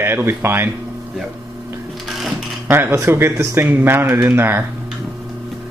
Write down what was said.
It'll be fine. Yep. All right, let's go get this thing mounted in there.